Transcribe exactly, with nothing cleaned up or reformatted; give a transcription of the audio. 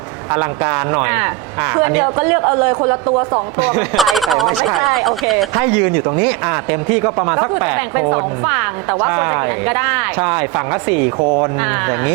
อลังการหน่อย อ่ะ อ่าอันนี้ เพื่อนเดียวก็เลือกเอาเลยคนละตัวสองตัวกันไปอ๋อ ไม่ใช่ ไม่ใช่โอเค ให้ยืนอยู่ตรงนี้อ่าเต็มที่ก็ประมาณสัก ก็คือจะแบ่งเป็น แปดคน สองฝั่งแต่ว่าคนจะกี่อันก็ได้ ใช่ฝั่งละสี่คน อ่า อย่างนี้